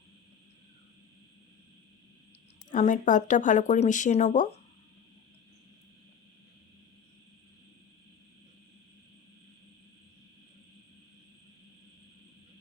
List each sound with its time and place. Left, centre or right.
2.6 s speech: left